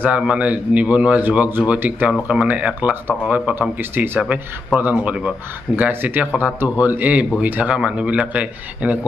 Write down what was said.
মানে নিবনুৱা যুৱক যুৱতীক তেওঁলোকে মানে 1 লাখ টকাকৈ প্ৰথম কিস্তি হিচাপে প্ৰদান কৰিব। গাইছ, এতিয়া কথাটো হ'ল, এই বহি থকা মানুহবিলাকে এনেকুৱা।